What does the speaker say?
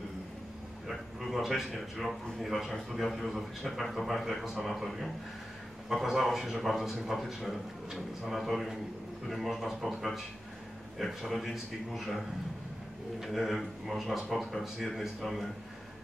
Jak równocześnie, czy rok później zacząłem studia filozoficzne, traktowałem to jako sanatorium. Okazało się, że bardzo sympatyczne sanatorium, w którym można spotkać, jak w Czarodziejskiej Górze, można spotkać z jednej strony